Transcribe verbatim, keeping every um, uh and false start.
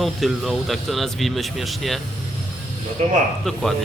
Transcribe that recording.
Tylną, tak to nazwijmy śmiesznie. No to ma. Dokładnie.